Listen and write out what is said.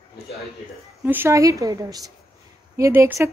नुशाही traders. ये देख सकते।